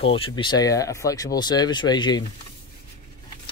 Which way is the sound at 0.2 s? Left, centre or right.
Centre.